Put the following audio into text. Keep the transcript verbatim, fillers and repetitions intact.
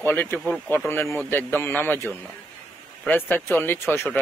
কোয়ালিটিফুল কটনের মধ্যে একদম নামার জন্য। প্রাইস থাকছে অনলি ছয়শো টাকা।